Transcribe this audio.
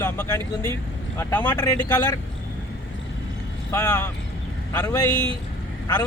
అమ్మకానికి ఉంది. టమాటా red colour, 60.